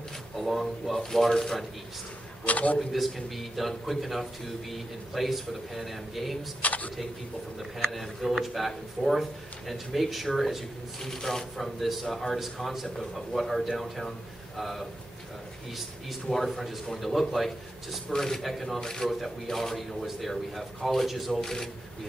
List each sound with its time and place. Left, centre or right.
0.4 s speech: centre
2.4 s a man's voice: left
2.9 s a man's voice: centre
6.6 s speech: left
7.8 s a man's voice: centre
11.0 s speech: centre
11.5 s a man's voice: centre
16.1 s a man's voice: centre
18.1 s speech: centre
18.4 s a man's voice: centre
18.8 s speech: centre
19.0 s a man's voice: centre
21.4 s speech: centre